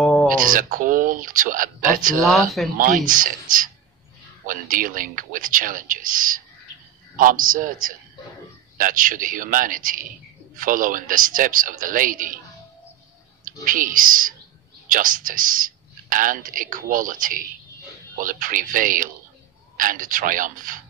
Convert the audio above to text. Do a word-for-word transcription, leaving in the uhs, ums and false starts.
It is a call to a better Of love and peace. Mindset when dealing with challenges. I'm certain that should humanity follow in the steps of the lady, peace, justice, and equality will prevail and triumph.